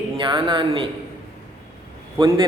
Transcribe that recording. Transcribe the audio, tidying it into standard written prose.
జ్ఞానాన్ని పొందిన.